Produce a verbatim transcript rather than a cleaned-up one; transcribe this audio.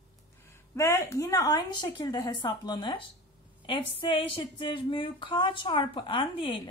Ve yine aynı şekilde hesaplanır. F S eşittir mü K çarpı N diyelim.